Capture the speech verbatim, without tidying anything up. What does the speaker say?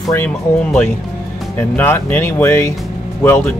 Frame only and not in any way welded.